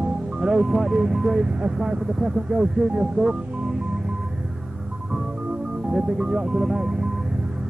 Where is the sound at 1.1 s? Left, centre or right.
Centre.